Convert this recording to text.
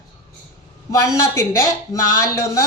വണ്ണത്തിന്റെ 1/4.